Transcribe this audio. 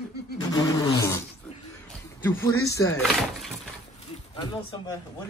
Dude, what is that? I know somebody. What?